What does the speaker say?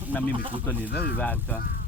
Na mimi kuto ni na ba to.